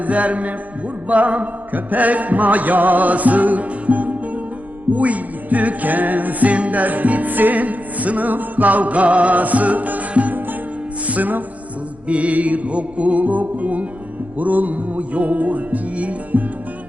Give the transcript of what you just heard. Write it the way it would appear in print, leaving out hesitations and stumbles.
Benzer mi kurban köpek mayası? Uy tükensin de bitsin sınıf kavgası. Sınıfsız bir okul kurulmuyor ki.